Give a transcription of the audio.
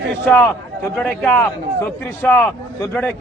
3600, 14 টাকা, 3600, 14 টাকা।